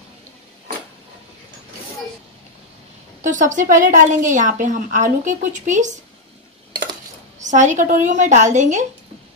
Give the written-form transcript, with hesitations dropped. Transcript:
तो सबसे पहले डालेंगे यहाँ पे हम आलू के कुछ पीस, सारी कटोरियों में डाल देंगे।